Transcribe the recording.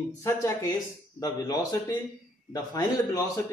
In such a case, the final velocity.